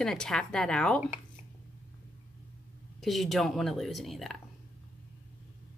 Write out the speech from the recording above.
Gonna tap that out because you don't want to lose any of that.